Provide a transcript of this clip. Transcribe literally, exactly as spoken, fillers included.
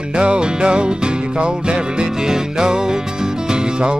No, no. Do you call that religion? No. Do you call